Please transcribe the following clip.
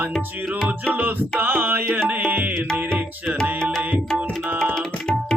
మంచి రోజులొస్తాయనే నిరీక్షణే లేకున్నా.